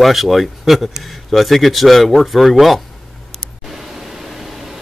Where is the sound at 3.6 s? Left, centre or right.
Centre.